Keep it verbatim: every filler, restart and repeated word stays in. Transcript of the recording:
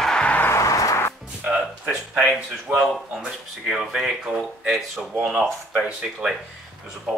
Uh, this paint as well on this particular vehicle, it's a one-off basically. There's a